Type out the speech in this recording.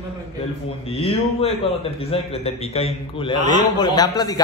Del fundillo, güey, cuando te empieza, te pica bien culero. Digo, porque me han platicado.